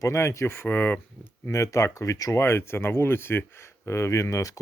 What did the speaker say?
Компонентів не так відчувається на вулиці. Він.